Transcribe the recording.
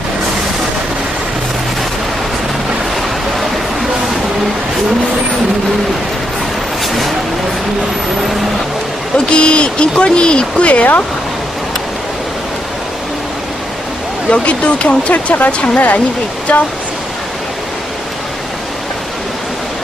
여기 인권위 입구예요. 여기도 경찰차가 장난 아니게 있죠?